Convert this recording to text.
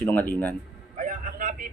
Kasinungalingan. Kaya ang